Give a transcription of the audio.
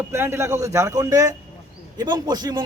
Plant এলাকা ঝাড়খণ্ডে এবং পশ্চিমবঙ্গে।